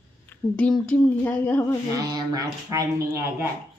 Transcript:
ডিম টিম নিয়ে আগে আবার। হ্যাঁ, মাছ ফাছ নিয়ে যায়।